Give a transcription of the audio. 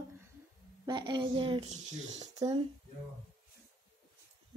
Ben eve geçtim.